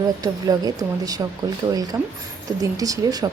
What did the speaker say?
একটা ব্লগে তোমাদের সকলকে welcome. তো দিনটি ছিল।